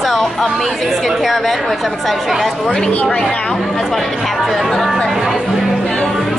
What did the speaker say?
So amazing skincare event, which I'm excited to show you guys, but we're gonna eat right now. I just wanted to capture a little clip.